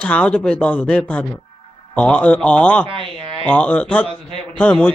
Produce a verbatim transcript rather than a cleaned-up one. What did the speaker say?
เช้าจะไปดอยสุเทพทันเหรออ๋อเอออ๋อ ใกล้ไง อ๋อเออถ้า ดอยสุเทพ ถ้าสมมติ